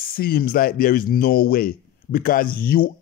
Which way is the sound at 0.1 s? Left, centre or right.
Left.